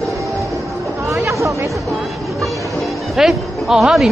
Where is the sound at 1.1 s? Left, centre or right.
Right.